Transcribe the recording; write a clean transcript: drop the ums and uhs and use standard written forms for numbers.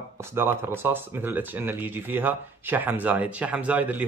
إصدارات الرصاص مثل ال HN اللي يجي فيها شحم زايد، شحم زايد اللي.